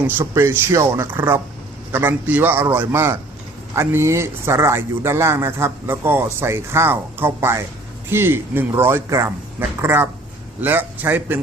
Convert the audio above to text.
Special นะครับ การันตีว่าอร่อยมาก อันนี้สาหร่ายอยู่ด้านล่างนะครับ แล้วก็ใส่ข้าวเข้าไปที่ 100 กรัมนะครับ และใช้เป็น